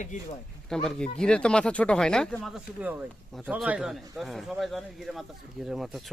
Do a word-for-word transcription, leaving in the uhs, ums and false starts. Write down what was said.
গির ভাই। এক নাম্বার গির। গিরের তো মাথা ছোট হয় না? গিরের মাথা ছোট হবে। সবাই মাথা ছোট জানে, দর্শক সবাই জানে গিরের মাথা ছোট। গিরের মাথা ছোট।